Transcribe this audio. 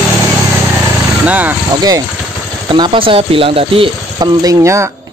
Nah, oke. Kenapa saya bilang tadi pentingnya